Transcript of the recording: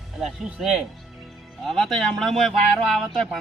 એટલે શું છે? હવે તો હમણાં વાયરો આવે તો.